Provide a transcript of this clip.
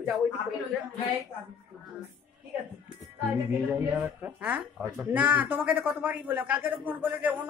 তুমি দিয়ে যাইনি আর একটা? হ্যাঁ, না, তোমাকে তো কতবারই বললাম, কালকে তো ফোন করলে যে।